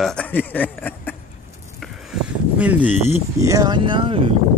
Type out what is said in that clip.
That. Yeah. Millie, yeah, I know.